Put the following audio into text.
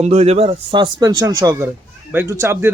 বন্ধ হয়ে যাবে। আর সাসপেনশন সহকারে বা একটু চাপ দিয়ে।